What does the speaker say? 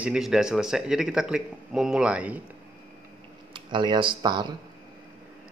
Sini sudah selesai, jadi kita klik memulai alias start.